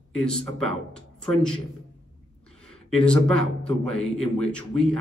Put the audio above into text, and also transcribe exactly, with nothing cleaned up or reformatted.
Is about friendship. It is about the way in which we